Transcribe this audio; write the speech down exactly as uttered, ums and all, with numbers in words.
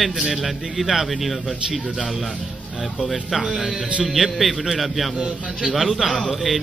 Nell'antichità veniva farcito dalla eh, povertà, da sugna e pepe, noi l'abbiamo rivalutato e